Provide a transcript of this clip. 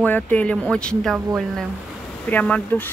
Ой, отелем очень довольны. Прямо от души.